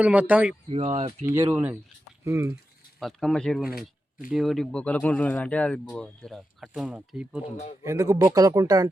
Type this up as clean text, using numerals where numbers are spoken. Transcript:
మొత్తం. ఇక పింజరు ఉన్నది, బతుకమ్మ చెరువు ఉన్నది, ఒకటి ఒకటి బొక్కలకుంటున్నది. అంటే అది జర కట్ట ఉన్నది, తెగిపోతుంది. ఎందుకు బొక్కలకుంటా?